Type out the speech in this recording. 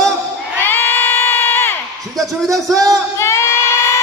네! 진짜 준비됐어요? 네!